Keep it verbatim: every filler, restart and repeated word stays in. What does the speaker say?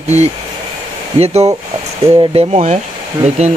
कि ये तो डेमो है, लेकिन।